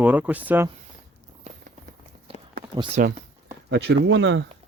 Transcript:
Ось ця. Ось ця. А червона.